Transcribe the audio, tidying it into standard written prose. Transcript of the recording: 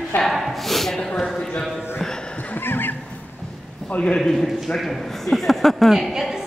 Yeah, get the first two jumps are great. All you gotta do is get the second one. Yeah, get the